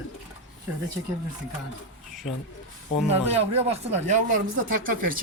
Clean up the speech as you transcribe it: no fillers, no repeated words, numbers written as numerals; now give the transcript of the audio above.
Şöyle çekebilirsin Kaan. Şu an 10 numara. Bunlar da yavruya baktılar. Yavrularımız da takka perçe.